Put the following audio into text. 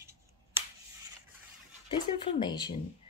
This information.